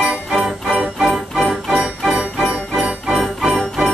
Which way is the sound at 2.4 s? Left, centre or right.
Centre.